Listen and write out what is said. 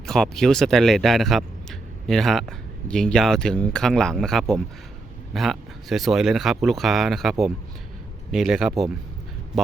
ขอบคิ้วสแตนเลสได้นะครับ นี่นะฮะยิงยาวถึงข้างหลังนะครับผม นะฮะสวยๆเลยนะครับคุณลูกค้านะครับผม นี่เลยครับผม